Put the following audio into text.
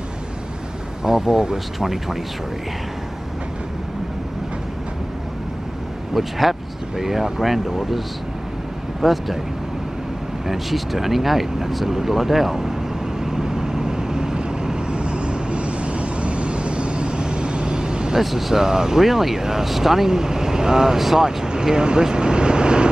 Of August 2023, which happens to be our granddaughter's birthday, and she's turning 8. That's a little Adele. This is really a stunning sight here in Brisbane.